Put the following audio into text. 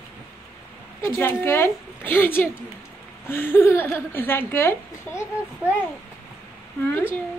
Is that good? Good job. Is that good? Hmm? Good job.